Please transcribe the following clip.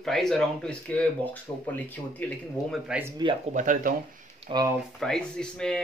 Price around तो इसके box के ऊपर लिखी होती है, लेकिन वो मैं प्राइस भी आपको बता देता हूँ। प्राइस इसमें।